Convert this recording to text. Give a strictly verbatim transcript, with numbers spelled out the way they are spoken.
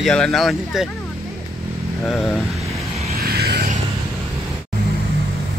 Jalan naon teh? Heeh.